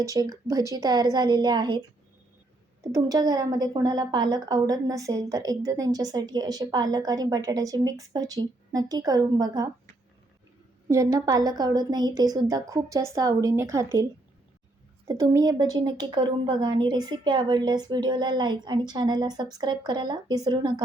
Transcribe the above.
याचे भजी तयार झालेले आहेत. तर तुमच्या घरामध्ये कोणाला पालक आवडत नसेल तर एकदा त्यांच्यासाठी असे पालक आणि बटाट्याचे मिक्स भजी नक्की करून बघा. ज्यांना पालक आवडत नाही ते सुद्धा खूप जास्त आवडीने खातील. तर तुम्ही हे भजी नक्की करून बघा आणि रेसिपी आवडल्यास व्हिडिओला लाईक आणि चॅनलला सबस्क्राईब करायला विसरू नका.